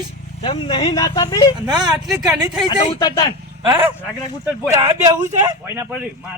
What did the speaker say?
તમ નહીં નાતા બી? ના, આટલી ઘણી થઈ આ તો જાય. ઉતરતા. હે? રાગ રાગ ઉતર બોય. આ બેવું છે. બોય ના પડી.